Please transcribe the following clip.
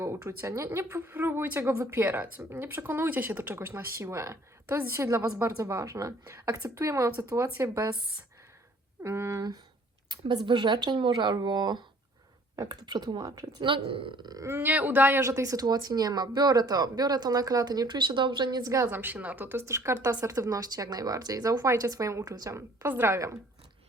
Uczucia. Nie próbujcie go wypierać. Nie przekonujcie się do czegoś na siłę. To jest dzisiaj dla Was bardzo ważne. Akceptuję moją sytuację bez wyrzeczeń może, albo jak to przetłumaczyć? No, nie udaję, że tej sytuacji nie ma. Biorę to na klatę, nie czuję się dobrze, nie zgadzam się na to. To jest też karta asertywności jak najbardziej. Zaufajcie swoim uczuciom. Pozdrawiam.